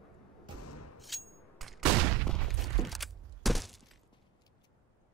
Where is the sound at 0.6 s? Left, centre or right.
Left.